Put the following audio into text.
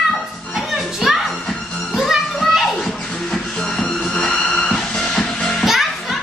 Out! I'm gonna jump! Move out the way! Guys,